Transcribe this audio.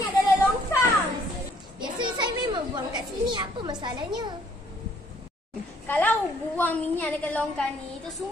Dalam longkang. Biasa saya memang buang kat sini, apa masalahnya? Kalau buang minyak dekat longkang ni, itu.